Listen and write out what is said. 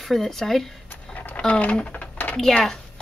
For that side. Yeah.